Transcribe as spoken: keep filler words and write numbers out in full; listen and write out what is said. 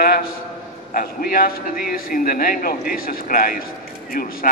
Us as we ask this in the name of Jesus Christ, your Son.